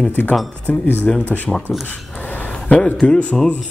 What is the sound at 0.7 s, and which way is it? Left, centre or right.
Speech, left.